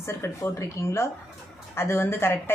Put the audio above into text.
Scissor cut போட்டிருக்கீங்களோ அது வந்து கரெக்டாக.